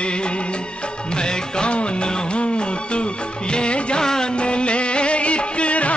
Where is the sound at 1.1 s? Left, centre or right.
Left.